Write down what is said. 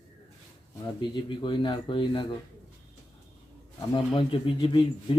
আমরা বিজেপি করি না আর করি না গো। আমরা মঞ্চ বিজেপির।